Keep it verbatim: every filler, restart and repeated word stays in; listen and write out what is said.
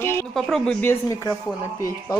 Ну попробуй без микрофона петь.